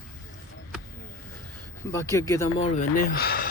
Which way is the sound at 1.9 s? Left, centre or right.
Centre.